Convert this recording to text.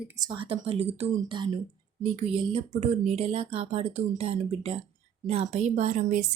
స్వాగతం పలుకుతూ ఉంటాను. నీకు ఎల్లప్పుడూ నీడలా కాపాడుతూ ఉంటాను బిడ్డ. నాపై భారం వేసి.